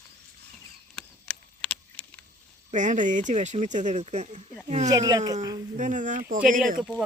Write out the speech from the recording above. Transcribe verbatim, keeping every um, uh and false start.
വേണ്ട ചേച്ചി, വിഷമിച്ചത് എടുക്കുക. ചെടികൾക്ക്. ഇതെന്നതാ? ചെടികൾക്ക് പൂവ്.